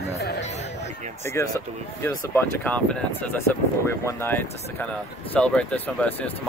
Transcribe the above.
It gives us a bunch of confidence. As I said before, we have one night just to kind of celebrate this one, but as soon as tomorrow.